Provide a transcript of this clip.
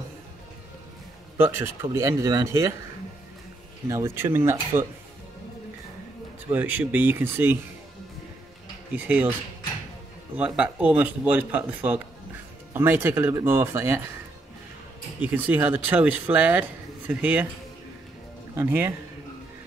Buttress probably ended around here. Now with trimming that foot to where it should be, you can see these heels right back almost the widest part of the frog. I may take a little bit more off that yet. You can see how the toe is flared through here and here.